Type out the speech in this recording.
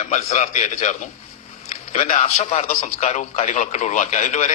മത്സരാർത്ഥിയായിട്ട് ചേർന്നു. ഇവന്റെ ആർഷഭാരത സംസ്കാരവും കാര്യങ്ങളൊക്കെ ഒഴിവാക്കി. അതിന്റെ വരെ.